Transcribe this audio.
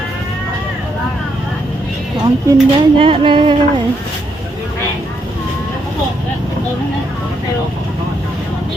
ของกินเยอะแยะเลย